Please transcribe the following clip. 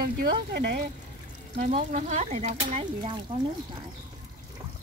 Trước cái để mai mốt nó hết thì đâu có lấy gì đâu, có nước lại.